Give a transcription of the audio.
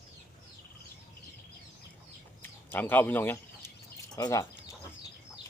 ถามข้าวพี่น้องเนี่ย แล้วค่ะ